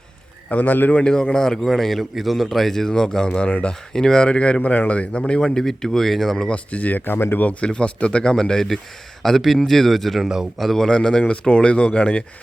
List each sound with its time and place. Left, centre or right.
0.6 s speech: left
1.0 s speech: left
4.3 s speech: left; by 6.3 s centre
6.5 s speech: left
7.0 s speech: left
7.6 s speech: left; by 10.2 s centre
10.8 s speech: centre